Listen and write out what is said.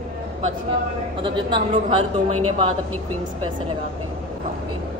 बच गया, मतलब जितना हम लोग हर 2 महीने बाद अपनी क्रीम्स पैसे लगाते हैं।